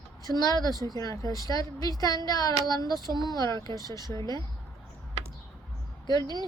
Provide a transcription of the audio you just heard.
Şunları da sökün arkadaşlar. Bir tane de aralarında somun var arkadaşlar şöyle. Gördüğünüz.